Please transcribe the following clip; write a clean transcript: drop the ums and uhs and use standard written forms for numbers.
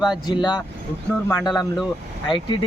జిల్లా ఉట్నూరు మండలంలో ఐటీడీఏ.